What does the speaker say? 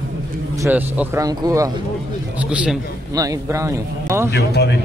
Přes ochranku a zkusím najít Bráňu. No.